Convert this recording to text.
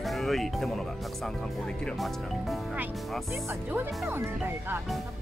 古い建物がたくさん観光できる街並みになってます。っていうか、ジョージタウン自体が多分。